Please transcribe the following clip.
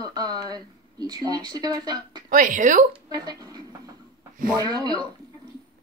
2 weeks ago, I think. Wait, who? Moira.